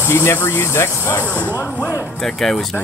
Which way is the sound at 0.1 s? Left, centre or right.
Left.